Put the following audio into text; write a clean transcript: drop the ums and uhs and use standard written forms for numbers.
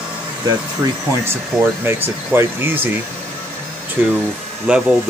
That 3-point support makes it quite easy to level